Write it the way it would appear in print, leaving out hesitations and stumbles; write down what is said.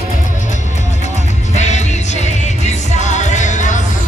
Felice di stare lassù.